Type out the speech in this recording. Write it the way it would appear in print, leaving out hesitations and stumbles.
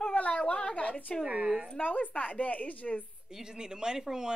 But like, why I got to choose? No, it's not that. It's just you just need the money from one.